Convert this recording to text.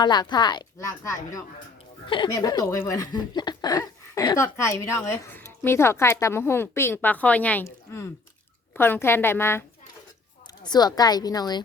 เอาหลากถ่าย ลากไข่พี่น้อง แม่พระโตไปเพิ่น มีทอดไข่พี่น้องเอ้ย มีถอดไข่ตำมะฮุ่งปิ้งปลาคอใหญ่ อืม พอลงแทนได้มา สัวไก่พี่น้องเอ้ย